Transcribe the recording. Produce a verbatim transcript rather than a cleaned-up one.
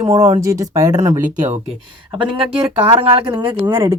Mode on ചെയ്തിട്ട് സ്പൈഡറിനെ വിളിക്കുക. Okay, അപ്പോൾ നിങ്ങൾക്ക് ഈ ഒരു കാറുകളൊക്കെ നിങ്ങൾക്ക് ഇങ്ങനെ എടുക്കാം.